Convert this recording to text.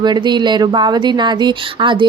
విడదీయలేరు. బావది నాది ఆ.